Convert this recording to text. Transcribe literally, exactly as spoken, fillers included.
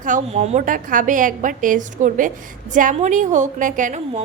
খাও, মোমোটা খাবে, একবার টেস্ট করবে, যেমনই হোক না কেন।